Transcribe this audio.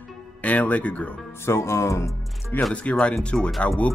And Laker Girl. So yeah, let's get right into it. I will